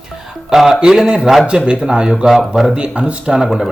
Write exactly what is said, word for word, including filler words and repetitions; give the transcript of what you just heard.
ಆ, ಏಳನೇ ರಾಜ್ಯ ವೇತನ ಆಯೋಗ ವರದಿ ಅನುಷ್ಠಾನಗೊಂಡ.